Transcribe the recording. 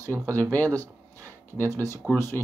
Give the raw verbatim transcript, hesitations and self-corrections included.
Conseguindo fazer vendas, que dentro desse curso.